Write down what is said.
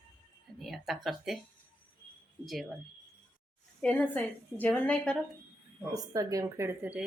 आणि आता करते जेवण. ये ना साहेब, जेवण नाही करत? पुस्तक गेम खेळते रे.